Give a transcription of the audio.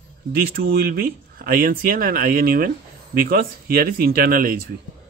These two will be INCN and INUN because here is internal HV.